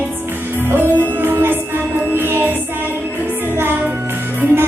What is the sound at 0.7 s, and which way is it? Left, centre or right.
Music, right.